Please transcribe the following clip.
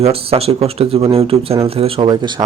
Viewers, চাষির কষ্টের জীবন YouTube channel থেকে সবাইকে।